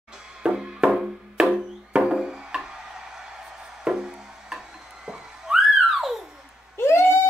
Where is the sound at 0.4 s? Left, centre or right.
Centre.